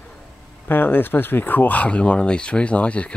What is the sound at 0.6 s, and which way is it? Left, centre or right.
Speech, left.